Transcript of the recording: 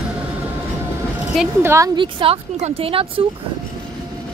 Hinten dran, wie gesagt, ein Containerzug.